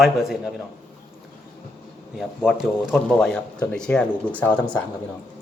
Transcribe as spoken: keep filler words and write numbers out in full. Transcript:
อยเปอร์เซ็นต์ครับพี่น้อง นี่ครับบอสโจทนบ่ไหวครับจนได้แชร์รูปลูกสาวทั้งสามครับพี่น้อง